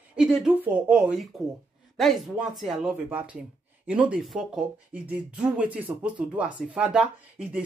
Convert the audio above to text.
E dey do for all equal. That is one thing I love about him. E no dey fuck up. E dey do wetin e suppose to do as a father. E dey.